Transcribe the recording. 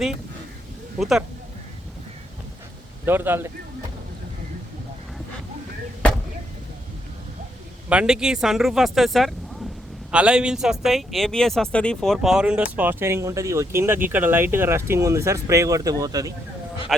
ఉతర్ door దాల్దే. బండికి sun roof వస్తుంది sir, alloy wheels వస్తాయి, ఏబిఎస్ వస్తుంది, 4 power Windows, power steering ఉంటుంది. కింద ఇక్కడ లైట్గా రస్టింగ్ ఉంది సార్, స్ప్రే కొడితే పోతుంది.